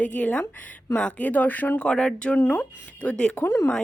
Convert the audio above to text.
গেলাম মাকে দর্শন করার জন্য। তো দেখুন মা।